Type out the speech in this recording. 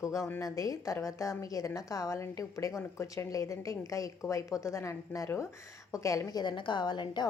ఎక్కువగా ఉన్నది. తర్వాత మీకు ఏదన్నా కావాలంటే ఇప్పుడే కొనుక్కొచ్చండి, లేదంటే ఇంకా ఎక్కువ అయిపోతుంది అని అంటున్నారు. ఒకవేళ మీకు ఏదన్నా కావాలంటే.